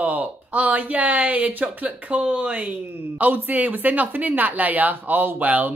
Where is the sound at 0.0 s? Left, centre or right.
Right.